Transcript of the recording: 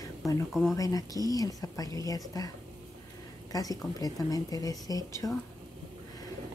Bueno, como ven aquí, el zapallo ya está casi completamente deshecho.